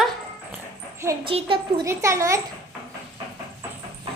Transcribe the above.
ह्यांची इथं पुरे चालू आहेत.